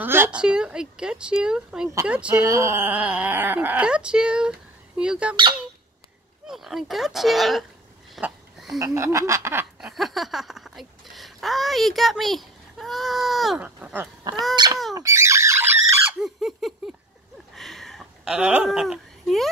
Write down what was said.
Got you, I got you, I got you, I got you, you got me, I got you. Ah, you got me. Oh, oh. Oh, yeah.